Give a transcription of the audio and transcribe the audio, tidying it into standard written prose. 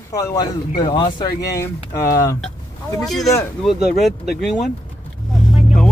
Probably watching the All-Star game. Let me see the red, the green one.